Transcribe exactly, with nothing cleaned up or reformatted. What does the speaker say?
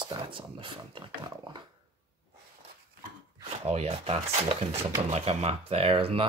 Stats on the front like that one. Oh yeah, that's looking something like a map there, isn't that?